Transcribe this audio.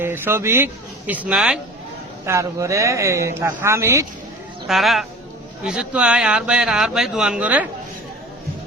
শফিক, ইসমাইল, তারপরে তার হামিদ, তারা ফিছত্তু আই আঁর ভাই দোয়ান গরে,